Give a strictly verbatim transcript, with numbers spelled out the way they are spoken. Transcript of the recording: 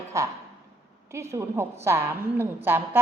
ค่ะ ที่ ศูนย์ หก สาม หนึ่ง สาม เก้า